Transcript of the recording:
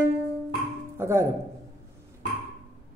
ആ കാര്യം.